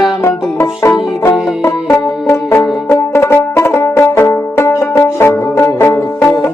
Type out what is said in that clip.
দোষী রে।